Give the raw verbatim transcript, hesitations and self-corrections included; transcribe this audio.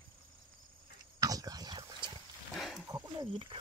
아이고, 아이고, 저런. 그거는 이렇게.